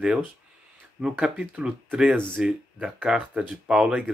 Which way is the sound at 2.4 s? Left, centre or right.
Right.